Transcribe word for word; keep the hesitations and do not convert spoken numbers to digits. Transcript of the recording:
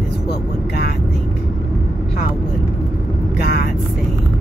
Is what would God think? How would God say?